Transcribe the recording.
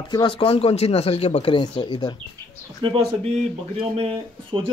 आपके पास कौन कौन सी नस्ल के बकरे हैं इधर? अपने पास अभी बकरियों में सोजत।